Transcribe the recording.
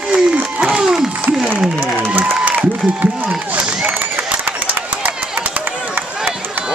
Olmstead with the catch.